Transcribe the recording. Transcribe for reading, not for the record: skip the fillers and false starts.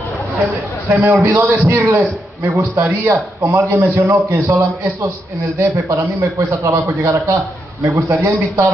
Se me olvidó decirles, me gustaría, como alguien mencionó, que solo estos en el DF, para mí me cuesta trabajo llegar acá, me gustaría invitar.